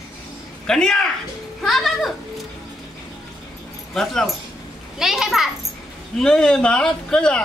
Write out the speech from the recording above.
कनिया। हाँ बाबू। भात लाओ। नहीं है भात। नहीं है भात कला।